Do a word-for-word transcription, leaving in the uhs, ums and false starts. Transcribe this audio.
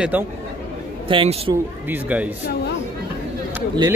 लेता हूँ। Thanks to these guys. ले।